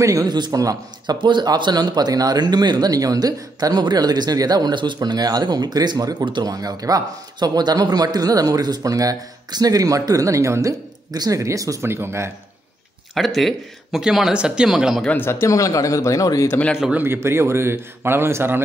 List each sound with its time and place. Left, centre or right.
0.0 s a man's voice: right
0.3 s a man's voice: right
11.8 s a man's voice: right
13.1 s speech: centre
15.1 s speech: left
15.5 s speech: left
16.9 s a man's voice: right